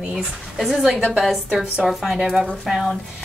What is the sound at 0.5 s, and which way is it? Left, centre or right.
A woman's voice, centre.